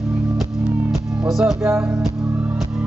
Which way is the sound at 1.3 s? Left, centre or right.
Centre.